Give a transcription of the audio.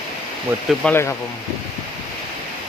มืดตึบมาเลยครับผม